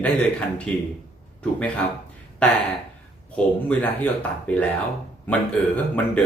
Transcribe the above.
ได้เลยทันที ถูกไหมครับ แต่ผมเวลาที่เราตัดไปแล้ว มันเอ๋อมันเด